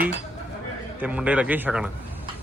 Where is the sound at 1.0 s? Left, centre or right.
Centre.